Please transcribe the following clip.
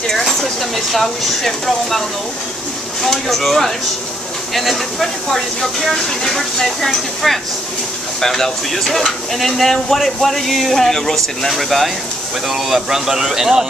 Here in Costa Mesa with Chef Florent Marneau. Florent, you're Bonjour. French. And then the funny part is your parents are neighbors to my parents in France. I found out 2 years ago. And then what are you having? Doing a roasted lamb ribeye with a little brown butter and Oh,